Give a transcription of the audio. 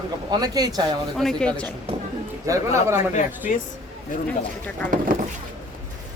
অনেকেই চায় আমাদের কাছে অনেকেই চায়। কালেকশন, যার কারণে আবার আমরা নিয়ে আসছি। এক piece maroon colour. এটা কালার।